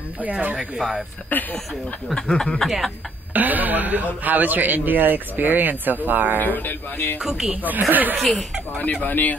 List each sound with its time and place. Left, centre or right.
0.2 s speech: right
0.7 s speech: centre
1.3 s speech: left
2.1 s speech: centre
2.6 s speech: centre
3.3 s speech: right
6.3 s speech: left
7.2 s speech: centre
7.9 s speech: right
8.2 s speech: centre
8.7 s speech: left